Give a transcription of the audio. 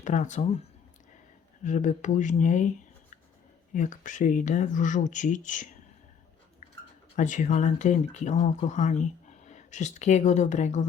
Pracą, żeby później, jak przyjdę, wrzucić. A dzisiaj walentynki, o kochani, wszystkiego dobrego.